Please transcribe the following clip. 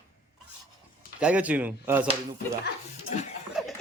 काय का चिनू, सॉरी, नुपुरा.